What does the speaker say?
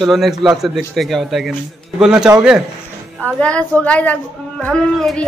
चलो next blog से देखते हैं क्या होता है कि नहीं। बोलना चाहोगे? अगर सो गाइस हम मेरी।